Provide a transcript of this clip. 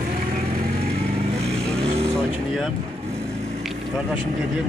Füzuli sakiniyəm. Qardaşım dedi,